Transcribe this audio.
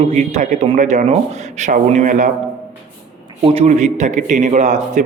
ভিড় থাকে, তোমরা জানো শ্রাবণী মেলা প্রচুর ভিড় থাকে, ট্রেনে করে আসতে।